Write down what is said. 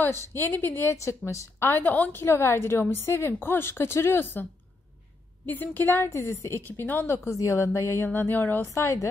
Koş, yeni bir diyet çıkmış. Ayda 10 kilo verdiriyormuş Sevim, koş, kaçırıyorsun. Bizimkiler dizisi 2019 yılında yayınlanıyor olsaydı.